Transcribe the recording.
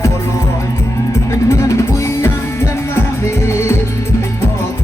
ลอยเป็นเพื่อนคุยยามเพื่อนมาเวเป็นพ่อ